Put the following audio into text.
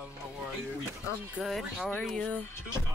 How are you? I'm good. How are you?